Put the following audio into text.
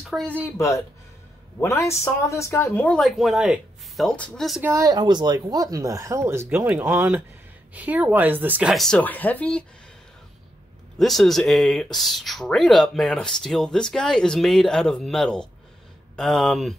Crazy, but when I saw this guy, more like when I felt this guy, I was like, what in the hell is going on here? Why is this guy so heavy? This is a straight up Man of Steel. This guy is made out of metal.